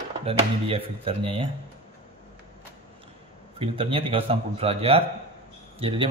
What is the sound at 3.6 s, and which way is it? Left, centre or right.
A man's voice, centre.